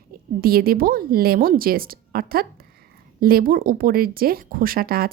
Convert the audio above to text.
দিয়ে দেব লেমন জেস্ট, অর্থাৎ লেবুর উপরের যে খোসাটা আছে।